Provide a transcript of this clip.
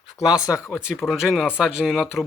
В класах оці пружини насаджені на трубу.